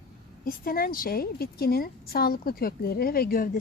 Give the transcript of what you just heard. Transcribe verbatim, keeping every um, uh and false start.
İstenen şey bitkinin sağlıklı kökleri ve gövdesi.